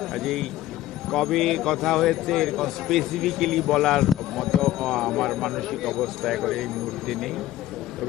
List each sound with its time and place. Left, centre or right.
0.0 s a man's voice: centre